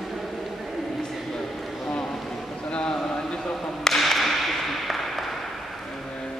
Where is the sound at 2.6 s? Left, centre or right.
Left.